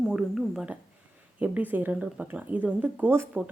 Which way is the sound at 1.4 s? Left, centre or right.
Right.